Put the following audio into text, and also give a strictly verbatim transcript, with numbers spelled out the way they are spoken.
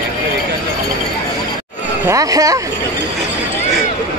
হ্যাঁ হ্যাঁ।